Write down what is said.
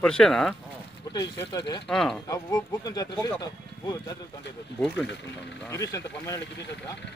ಪರಿಚಯನಾ? ಬಟ್ಟೆ ಈಗ ಸೇರ್ತಾ ಇದೆ. ನಾವು ಬೂಕನ್ ಜಾತ್ರೆ ತಗೊಂಡಿದ್ದು. ಬೂಕನ್ ಜಾತ್ರೆ. ಗಿರೀಶ್ ಅಂತ, ಬೊಮ್ಮನಹಳ್ಳಿ ಗಿರೀಶ್ ಹತ್ರ.